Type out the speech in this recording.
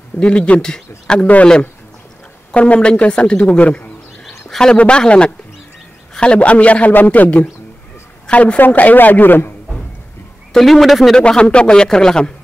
Di lijjanti ak dooleem. Kon moom dañ koy sant di ko gërëm. Xale bu baax la nag, xale bu am yar, xale bu am teggin, xale bu fonk ay waajuram. Te lii mu def ni da ko xam, togg yekk rek la xam.